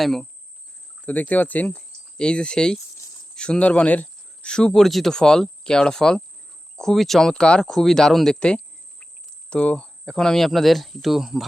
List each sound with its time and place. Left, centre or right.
0.0 s speech: centre
1.0 s speech: left
4.4 s speech: centre
7.4 s speech: centre
7.7 s speech: centre
8.4 s cricket: centre
9.5 s speech: left; by 11.4 s centre